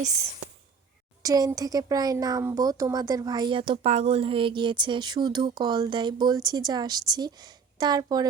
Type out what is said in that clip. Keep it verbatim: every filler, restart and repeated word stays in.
Train থেকে প্রায় নামবো, তোমাদের ভাইয়া তো পাগল হয়ে গিয়েছে, শুধু কল দেয়, বলছি যে আসছি, তারপরে।